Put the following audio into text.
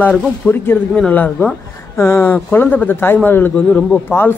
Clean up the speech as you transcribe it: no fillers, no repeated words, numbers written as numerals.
நல்லாயிருக்கும், பொரிக்கிறதுக்குமே நல்லாயிருக்கும். குழந்தை பெற்ற தாய்மார்களுக்கு வந்து ரொம்ப பால்.